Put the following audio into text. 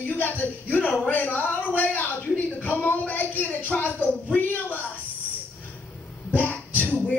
You done ran all the way out. You need to come on back in, and tries to reel us back to where